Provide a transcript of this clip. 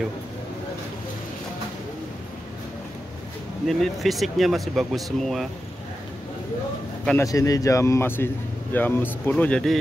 Ini fisiknya masih bagus semua. Karena sini masih jam 10, jadi.